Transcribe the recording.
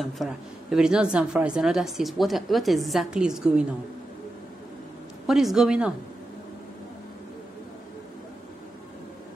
Zamfara. If it is not Zamfara, it's another state. What exactly is going on? What is going on?